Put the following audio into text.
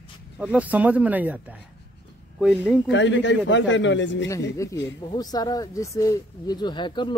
मतलब समझ में नहीं आता है। कोई लिंक कहीं ना कहीं फॉल्ट है नॉलेज में। नहीं, देखिए बहुत सारा जैसे ये जो हैकर।